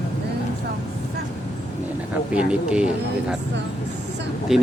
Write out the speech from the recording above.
หนึ่งสองสาม นี่นะครับพี่นิกกี้พี่ทัศน์ สองสาม ที่